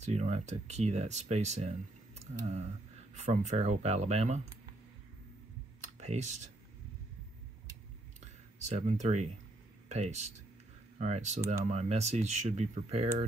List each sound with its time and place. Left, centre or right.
0.0 s speech: right
5.9 s speech: right
8.2 s a sound: right
9.8 s speech: right